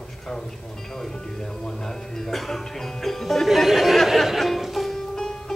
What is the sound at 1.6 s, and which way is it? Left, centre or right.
Speech, centre.